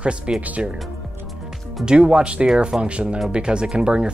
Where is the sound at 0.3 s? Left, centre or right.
Right.